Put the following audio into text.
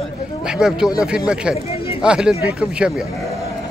الأحباب تونا في المكان، أهلا بكم جميعا.